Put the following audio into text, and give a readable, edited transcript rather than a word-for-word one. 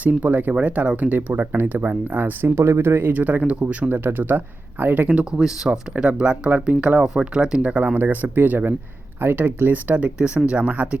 Simple একেবারে, তারাও কিন্তু এই প্রোডাক্টটা নিতে পারেন। আর সিম্পলের ভিতরে এই জুতাটা কিন্তু খুবই সুন্দর একটা জুতা। আর এটা কিন্তু খুবই সফট। এটা black colour, pink colour, off white colour, তিনটা কালার আমাদের কাছে পেয়ে যাবেন। আর এটার গ্লেজটা দেখতেছেন যে আমার হাতে।